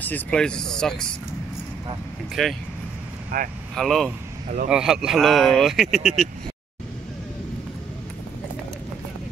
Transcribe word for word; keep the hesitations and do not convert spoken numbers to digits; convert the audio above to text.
This place sucks. Okay. Hi. Hello. Hello. Oh, hello.